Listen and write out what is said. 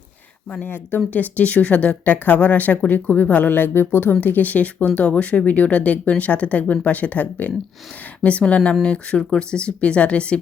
মানে একদম টেস্টি সুস্বাদু একটা খাবার, আশা করি খুবই ভালো লাগবে। প্রথম থেকে শেষ পর্যন্ত অবশ্যই ভিডিওটা দেখবেন, সাথে থাকবেন, পাশে থাকবেন। বিসমিল্লাহ নাম নিয়ে শুরু করতেছি পিৎজার রেসিপি।